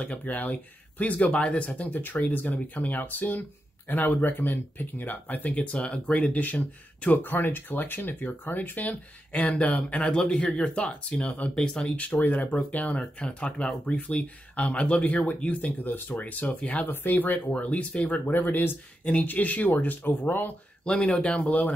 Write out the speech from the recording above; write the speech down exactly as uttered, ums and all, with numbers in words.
Like up your alley, please go buy this. I think the trade is gonna be coming out soon, and I would recommend picking it up. I think it's a, a great addition to a Carnage collection if you're a Carnage fan, and, um, and I'd love to hear your thoughts, you know, based on each story that I broke down or kind of talked about briefly. Um, I'd love to hear what you think of those stories. So if you have a favorite or a least favorite, whatever it is in each issue or just overall, let me know down below. And